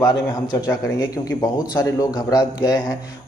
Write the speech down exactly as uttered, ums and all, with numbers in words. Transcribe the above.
बारे में हम चर्चा करेंगे, क्योंकि बहुत सारे लोग घबरा गए हैं।